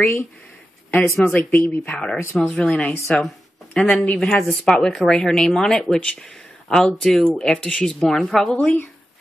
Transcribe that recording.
And it smells like baby powder. It smells really nice. So, and then it even has a spot where I can write her name on it, which I'll do after she's born probably.